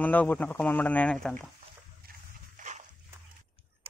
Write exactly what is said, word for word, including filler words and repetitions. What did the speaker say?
ಮುಂದೆ ಹೋಗ್ಬಿಟ್ಟು ನೋಡ್ಕೊಂಬಂದ್ಬಿಡೋಣ ಏನೈತೆ ಅಂತ.